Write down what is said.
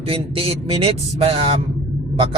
28 minutes, baka.